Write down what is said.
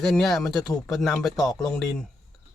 เส้นเนี้ยมันจะถูกนำไปตอกลงดิน